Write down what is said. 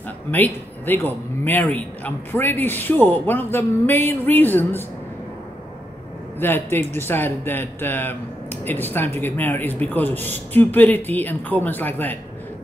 Mate, they got married. I'm pretty sure one of the main reasons that they've decided that it is time to get married is because of stupidity and comments like that.